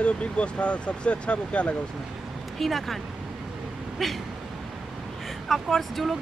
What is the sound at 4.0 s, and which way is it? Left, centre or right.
Speech, centre.